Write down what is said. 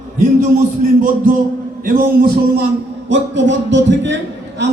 হিন্দু, মুসলিম, বৌদ্ধ এবং মুসলমান ঐক্যবদ্ধ থেকে।